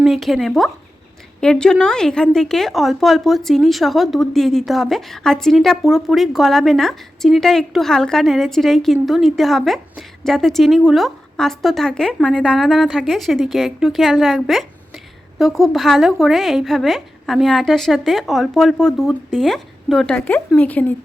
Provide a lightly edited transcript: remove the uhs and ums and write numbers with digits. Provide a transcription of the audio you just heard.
মেখে নেব। এর জন্য এখান থেকে অল্প অল্প চিনি সহ দুধ দিয়ে দিতে হবে। আর চিনিটা পুরোপুরি গলাবে না, চিনিটা একটু হালকা নেড়ে চেড়েই কিন্তু নিতে হবে, যাতে চিনিগুলো আস্ত থাকে, মানে দানা দানা থাকে, সেদিকে একটু খেয়াল রাখবে। তো খুব ভালো করে এইভাবে আমি আটার সাথে অল্প অল্প দুধ দিয়ে ডোটাকে মেখে নিচ্ছি।